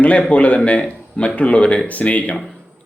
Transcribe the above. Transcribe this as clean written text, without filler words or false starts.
നിങ്ങളെപ്പോലെ തന്നെ മറ്റുള്ളവരെ സ്നേഹിക്കണം.